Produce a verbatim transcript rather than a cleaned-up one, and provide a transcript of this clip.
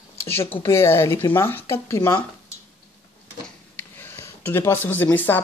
Je vais couper euh, les piments, quatre piments. Tout dépend si vous aimez ça.